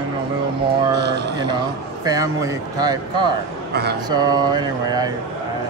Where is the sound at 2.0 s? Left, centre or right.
Centre.